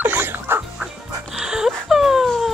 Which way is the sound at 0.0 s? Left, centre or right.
Right.